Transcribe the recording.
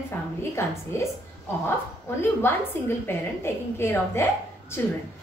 Family consists of only one single parent taking care of their children.